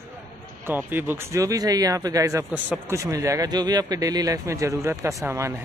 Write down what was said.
Copy books जो भी चाहिए यहाँ पे गाइज आपको सब कुछ मिल जाएगा, जो भी आपके डेली लाइफ में ज़रूरत का सामान है।